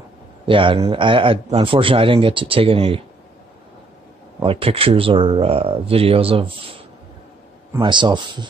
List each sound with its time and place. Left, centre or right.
0.5 s a man's voice: right
4.4 s a man's voice: right
7.7 s a man's voice: centre